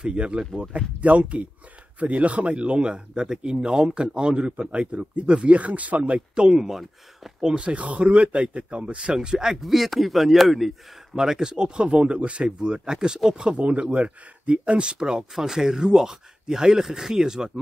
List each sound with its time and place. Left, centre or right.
0.0 s speech: right
6.1 s speech: right
6.5 s speech: centre
7.4 s speech: right
9.5 s a man's voice: centre
11.1 s speech: centre